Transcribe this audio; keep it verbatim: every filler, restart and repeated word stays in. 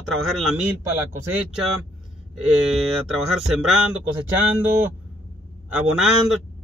A trabajar en la milpa, la cosecha, eh, a trabajar sembrando, cosechando, abonando.